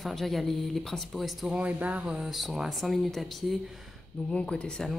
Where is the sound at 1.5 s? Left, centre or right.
Centre.